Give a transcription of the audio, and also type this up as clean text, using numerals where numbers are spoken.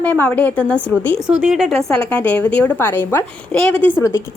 സമയം അവിടെ എത്തുന്ന ശ്രുതിയുടെ ഡ്രസ്സ് അലക്കാൻ രേവതിയോട് പറയുമ്പോൾ രേവതി ശ്രുതിക്ക്